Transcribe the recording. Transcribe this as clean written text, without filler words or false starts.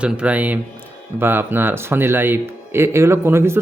Prime বা আপনার Sony live, এগুলো কোনো কিছু।